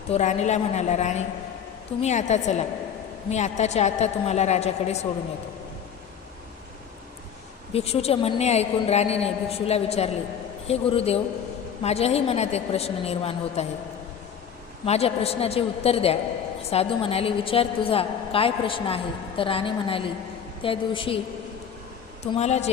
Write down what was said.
तो राणीला म्हणाला, राणी, तुम्ही आता चला, मी आताच्या आता तुम्हाला राजाकडे सोडून येतो. भिक्षूचे म्हणणे ऐकून राणीने भिक्षूला विचारले, हे गुरुदेव, माझ्याही मनात एक प्रश्न निर्माण होत आहे, माझ्या प्रश्नाचे उत्तर द्या. साधू म्हणाले, विचार, तुझा काय प्रश्न आहे? तर राणी म्हणाली, त्या दिवशी तुम्हाला जे